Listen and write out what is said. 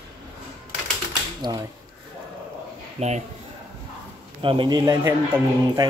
Rồi. Này. Rồi mình đi lên thêm tầng.